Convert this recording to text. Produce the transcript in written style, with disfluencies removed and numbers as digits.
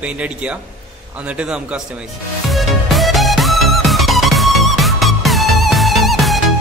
Paint അടിക്കുക, എന്നിട്ട് ഇത് നമുക്ക് കസ്റ്റമൈസ്.